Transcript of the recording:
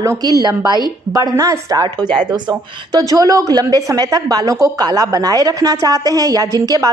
की लंबाई बढ़ना स्टार्ट हो जाए। दोस्तों, तो जो लोग लंबे समय तक बालों को काला बनाए रखना चाहते हैं या जिनके बालों